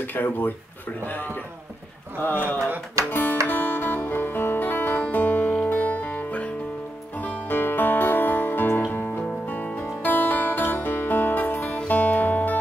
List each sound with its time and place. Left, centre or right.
0.0 s a man's voice: left
3.1 s music: left